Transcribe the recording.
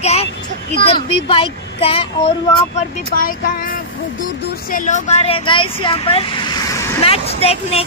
है, इधर भी बाइक है और वहाँ पर भी बाइक है। दूर दूर से लोग आ रहे हैं गाइस यहाँ पर मैच देखने।